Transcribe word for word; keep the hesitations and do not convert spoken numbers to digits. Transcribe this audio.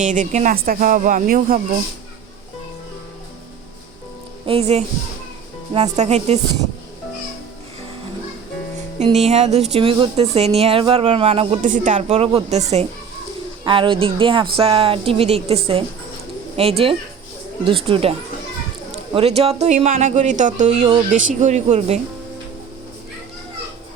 মেয়েদেরকে নাস্তা খাওয়াবো, আমিও খাবো। এই যে নাস্তা খাইতেছি। নিহা দুষ্টুমি করতেছে, নিহার বারবার মানা করতেছি তারপরও করতেছে। আর ওই দিক দিয়ে হাফসা টিভি দেখতেছে। এই যে দুষ্টুটা, ওরে যতই মানা করি ততই ও বেশি করে করবে।